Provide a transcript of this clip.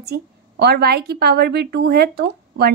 और y की power भी 2 है तो 1।